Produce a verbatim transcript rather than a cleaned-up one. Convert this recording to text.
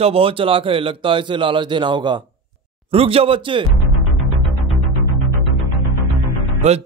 बहुत चालाक है, लगता है इसे लालच देना होगा। रुक जाओ बच्चे।